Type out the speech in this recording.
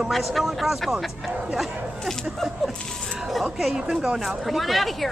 My skull and crossbones. Yeah. Okay, you can go now. Pretty quick. I want out of here.